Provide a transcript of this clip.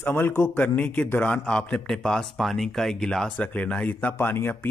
इस अमल को करने के दौरान आपने अपने पास पानी का एक गिलास रख लेना है। जितना पानी आप पी